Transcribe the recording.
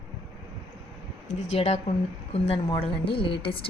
ఇది జడా కుందన్ మోడల్ అండి, లేటెస్ట్.